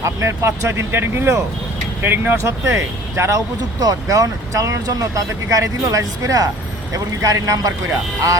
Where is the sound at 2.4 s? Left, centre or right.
Right.